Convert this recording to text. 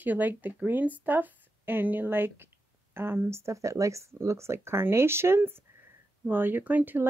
If you like the green stuff and you like stuff that looks like carnations, well, you're going to